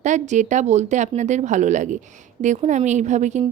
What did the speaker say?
যেটা বলতে আপনাদের ভালো লাগে। দেখুন, আমি এইভাবে কিন্তু।